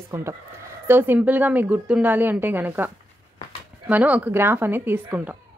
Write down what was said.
తీసుకుంటాం. సో సింపుల్గా మీకు గుర్తుండాలి అంటే కనుక మనం ఒక గ్రాఫ్ అనేది తీసుకుంటాం.